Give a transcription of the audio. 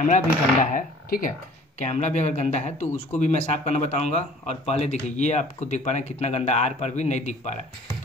Camera भी गंदा है, ठीक है, कैमरा भी अगर गंदा है तो उसको भी मैं साफ़ करना बताऊंगा। और पहले देखिए ये आपको दिख पा रहा है कितना गंदा, आर पर भी नहीं दिख पा रहा है।